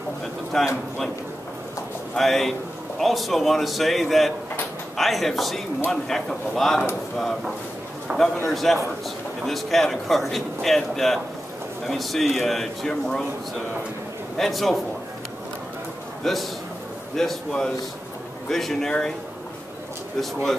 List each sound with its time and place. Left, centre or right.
0.5 s speech: centre
2.1 s speech: centre
8.1 s a man's voice: right
8.5 s speech: centre
14.3 s speech: centre
16.2 s speech: centre